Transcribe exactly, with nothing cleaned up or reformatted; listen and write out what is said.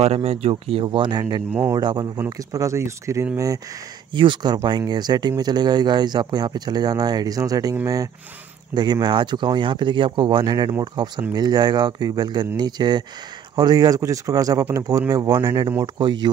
बारे में, जो कि है one handed mode. आप अपने फ़ोन को किस प्रकार से स्क्रीन में यूज़ कर पाएंगे। सेटिंग में चले गए गाइस, आपको यहाँ पे चले जाना है एडिशनल सेटिंग में। देखिए मैं आ चुका हूँ। यहाँ पे देखिए आपको one handed mode का ऑप्शन मिल जाएगा क्विक बेल के नीचे। और देखिए गाइस कुछ इस प्रकार से आप अपने फ़ोन में one handed mode को यूज़।